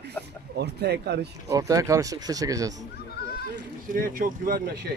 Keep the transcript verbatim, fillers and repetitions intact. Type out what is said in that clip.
Ortaya karışık. Ortaya karışık bir şey çekeceğiz. Misineye çok güvenme şey.